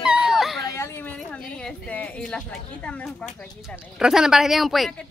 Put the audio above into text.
Por ahí alguien me dijo a mí, y la flaquita me dijo, ¿cuál flaquita? Le dije. Roxana, parece bien, pues.